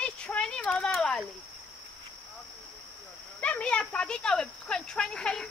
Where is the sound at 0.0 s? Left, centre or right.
Centre.